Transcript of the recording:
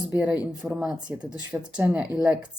Zbieraj informacje, te doświadczenia i lekcje.